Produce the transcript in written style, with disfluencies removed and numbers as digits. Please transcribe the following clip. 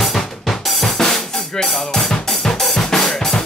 This is great, by the way. This is great.